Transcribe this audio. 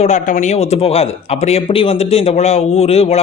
அட்டவணையே ஒத்து போகாது. அப்புறம் எப்படி வந்துட்டு இந்த ஊர்